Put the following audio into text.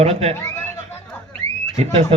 ಬರುತ್ತೆ. ಇಂಥ.